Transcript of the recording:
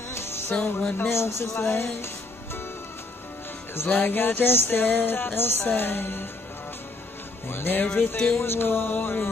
Someone else's life. It's like I just stepped outside when everything was.